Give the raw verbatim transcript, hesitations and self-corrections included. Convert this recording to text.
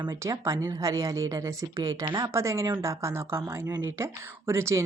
പറ്റിയ പനീർ ഹരിയാലിയുടെ റെസിപ്പി ആയിട്ടാണ്. അപ്പോൾ അതെങ്ങനെ ഉണ്ടാക്കാൻ നോക്കാം. അതിന് വേണ്ടിയിട്ട് ഒരു ചീന